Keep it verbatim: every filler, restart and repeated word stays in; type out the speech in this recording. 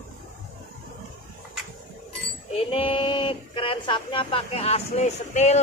Ini crankshaftnya pakai asli steel.